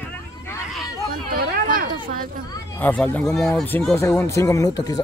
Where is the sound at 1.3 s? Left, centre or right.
Right.